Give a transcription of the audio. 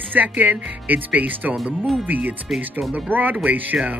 It's based on the movie. It's based on the Broadway show.